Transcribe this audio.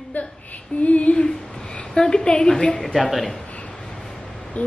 Aku tadi Nanti jatuh nih.